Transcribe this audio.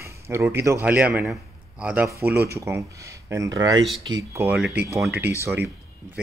रोटी तो खा लिया मैंने, आधा फुल हो चुका हूँ। एंड राइस की quality quantity sorry.